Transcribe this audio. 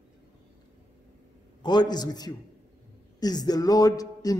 God is with you. Is the Lord in